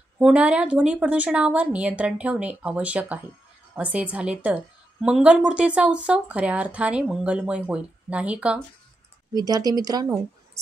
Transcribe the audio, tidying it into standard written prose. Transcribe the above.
होणाऱ्या ध्वनी प्रदूषणावर नियंत्रण ठेवणे आवश्यक आहे. असे झाले तर मंगलमूर्तीचा उत्सव खऱ्या अर्थाने मंगलमय होईल, नाही का? विद्यार्थी मित्रांनो.